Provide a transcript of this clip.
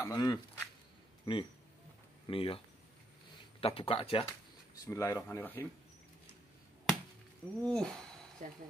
Nih ya. Kita buka aja. Bismillahirrahmanirrahim.